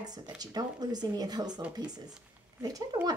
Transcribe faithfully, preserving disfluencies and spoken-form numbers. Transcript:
So that you don't lose any of those little pieces. They tend to want